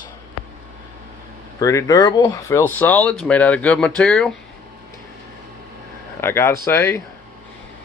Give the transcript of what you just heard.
Pretty durable, feels solid, it's made out of good material. I gotta say,